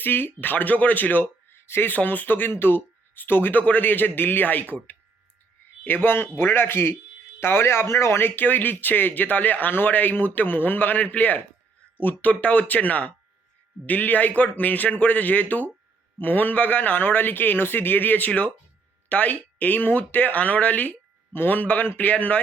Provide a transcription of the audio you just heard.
ধার্য করেছিল, সেই সমস্ত কিন্তু স্থগিত করে দিয়েছে দিল্লি হাইকোর্ট। এবং বলে রাখি, তাহলে আপনারা অনেক কেউই লিখছে যে তাহলে আনোয়ার এই মুহূর্তে মোহনবাগানের প্লেয়ার? উত্তরটা হচ্ছে না। দিল্লি high court mention করেছে, যেহেতু মোহনবাগান আনোয়ার আলীকে এনওসি দিয়ে দিয়েছিল, তাই এই মুহূর্তে আনোয়ার আলী মোহনবাগান প্লেয়ার নয়।